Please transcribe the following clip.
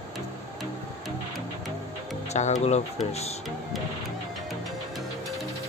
চাকাগুলো ফ্রেশ।